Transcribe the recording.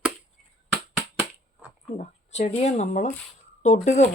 ചെടിയെ നമ്മൾ തൊടുക.